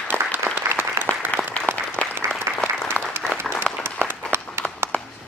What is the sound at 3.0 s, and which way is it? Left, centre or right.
Applause, left.